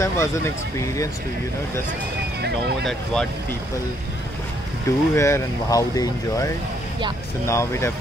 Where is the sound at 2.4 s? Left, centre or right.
Right.